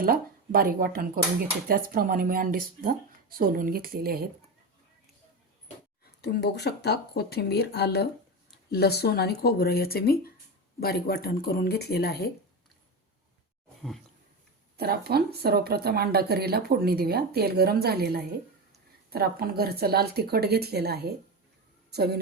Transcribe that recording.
बारीक वाटण करून घेते. त्याचप्रमाणे मी अंडीसुद्धा सोलून घेतलेले आहेत. तुम्ही बघू शकता, कोथिंबीर, आलं, लसूण आणि खोबरं याचे मी बारीक वाटण करून घेतलेलं आहे. तर आपण सर्वप्रथम अंडा करीला फोडणी देऊया. तेल गरम झालेलं आहे. तर आपण घरचं लाल तिखट घेतलेलं आहे. चवीनुसार.